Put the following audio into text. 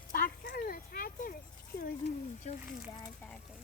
Baksanıza tertemiz çıkıyor. Çok güzel tertemiz.